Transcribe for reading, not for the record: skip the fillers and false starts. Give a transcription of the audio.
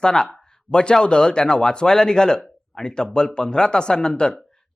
असताना बचाव दल त्यांना वाचवायला निघालं आणि तब्बल 15 तासांनंतर.